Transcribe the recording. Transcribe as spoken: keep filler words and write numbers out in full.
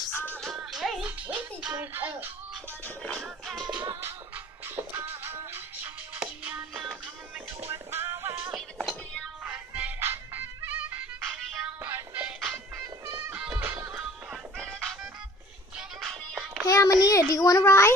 Hey, Amanita, do you want to ride?